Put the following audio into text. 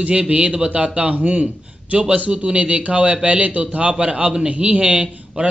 तुझे भेद बताता हूँ। जो पशु तूने देखा वह पहले तो था पर अब नहीं है, और।